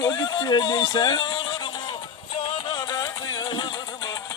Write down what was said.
O gitti neyse.